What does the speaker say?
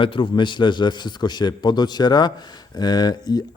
Myślę, że wszystko się podociera. I